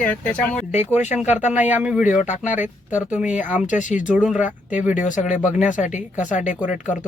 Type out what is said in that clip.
त्याच्यामुळे डेकोरेशन करतानाही आम्ही व्हिडिओ टाकणार आहेत, तर तुम्ही आमच्याशी जोडून राहा ते व्हिडिओ सगळे बघण्यासाठी, कसा डेकोरेट करतो.